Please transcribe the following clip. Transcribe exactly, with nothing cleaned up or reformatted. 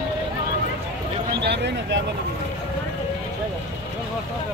जाँदैन जाँदैन।